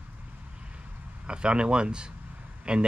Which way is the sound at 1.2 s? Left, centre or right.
Right.